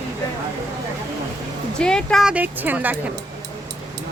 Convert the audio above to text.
যেটা দেখছেন দেখেন।